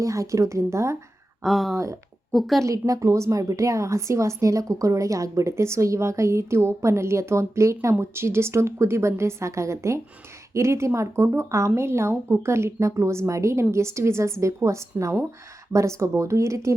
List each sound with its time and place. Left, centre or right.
0.0 s a woman's voice: right
1.4 s speech: centre
1.7 s a woman's voice: right
2.3 s a woman's voice: centre
2.6 s a woman's voice: right
7.9 s a woman's voice: right
11.7 s a woman's voice: right